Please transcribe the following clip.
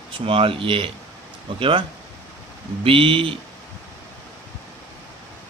Small A. ஓகேவா? B.